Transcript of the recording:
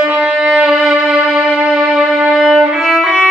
(no speech)